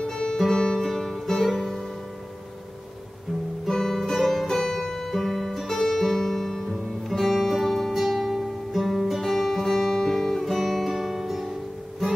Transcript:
(no speech)